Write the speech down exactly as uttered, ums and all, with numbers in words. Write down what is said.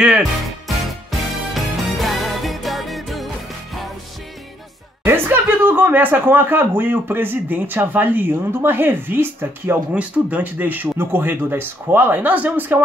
Esse capítulo começa com a Kaguya e o presidente avaliando uma revista que algum estudante deixou no corredor da escola, e nós vemos que é um